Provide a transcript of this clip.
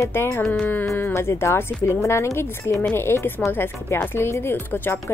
लेते हैं हम मज़ेदार सी फिलिंग बनाने की, जिसके लिए मैंने एक स्मॉल साइज़ की प्याज ले ली थी, उसको चॉप कर।